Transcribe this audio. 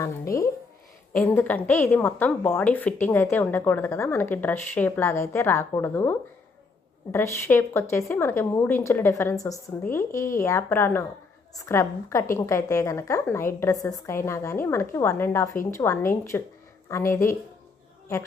అండి. ఎందుకంటే ఇది మొత్తం బాడీ ఫిట్టింగ్ అయితే ఉండకూడదు కదా, మనకి డ్రెస్ షేప్ లాగా అయితే రాకూడదు. డ్రెస్ షేప్కి వచ్చేసి మనకి 3 ఇంచుల డిఫరెన్స్ వస్తుంది. ఈ యాప్రాన్ స్క్రబ్ కటింగ్కి అయితే కనుక నైట్ డ్రెస్సెస్కి అయినా కానీ మనకి 1.5 ఇంచ్ 1 ఇంచ్ అనేది.